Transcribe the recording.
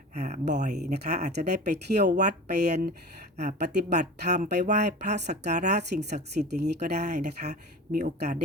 บ่อยนะคะ อาจจะได้ไปเที่ยววัดไป ปฏิบัติธรรมไปไหว้พระสักการะสิ่งศักดิ์สิทธิ์อย่างนี้ก็ได้นะคะ มีโอกาส